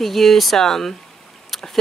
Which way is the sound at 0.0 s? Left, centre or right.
Centre.